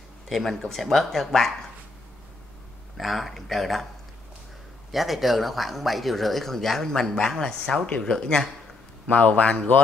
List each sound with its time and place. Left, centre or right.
0.3 s speech: centre
3.0 s speech: centre
4.9 s speech: centre
9.0 s a man's voice: left